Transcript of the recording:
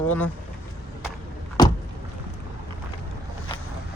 Воно.